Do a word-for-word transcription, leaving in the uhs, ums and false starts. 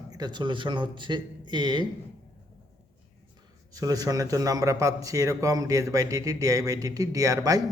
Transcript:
এটা সলিউশন হচ্ছে এ। সলিউশনের জন্য আমরা পাচ্ছি এরকম: D S by D T, D I by D T, D R by.